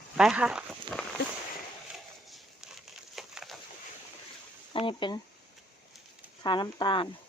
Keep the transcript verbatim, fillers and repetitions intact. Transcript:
ไปค่ะ อันนี้เป็น ขาน้ำตาล